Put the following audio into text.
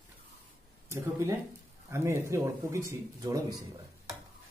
ଦେଖ ପିଲେ, ଆମେ ଏଥିରେ ଅଳ୍ପ କିଛି ଜଳ ମିଶାଇବା।